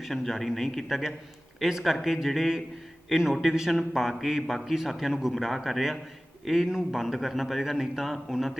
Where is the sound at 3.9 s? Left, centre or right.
Centre.